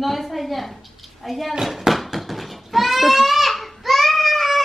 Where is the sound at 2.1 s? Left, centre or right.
Centre.